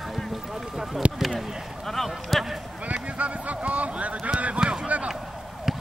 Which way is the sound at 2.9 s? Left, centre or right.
Right.